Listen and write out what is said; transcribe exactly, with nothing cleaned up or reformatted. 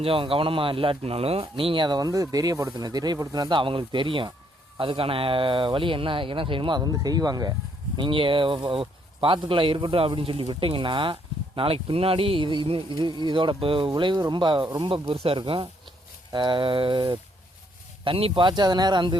கொஞ்சம் கவனமாக இல்லாட்டினாலும் நீங்கள் அதை வந்து தெரியப்படுத்தணும். தெரியப்படுத்தினா தான் அவங்களுக்கு தெரியும். அதுக்கான வழி என்ன என்ன செய்யணுமோ அதை வந்து செய்வாங்க. நீங்கள் பார்த்துக்கலாம் இருக்கட்டும் அப்படின்னு சொல்லி விட்டிங்கன்னா நாளைக்கு பின்னாடி இது இது இது இதோட விளைவு ரொம்ப ரொம்ப பெருசாக இருக்கும். தண்ணி பாய்ச்சாத நேரம் அந்த.